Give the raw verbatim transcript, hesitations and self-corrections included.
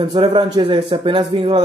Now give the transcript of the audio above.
Difensore francese che si è appena svincolato.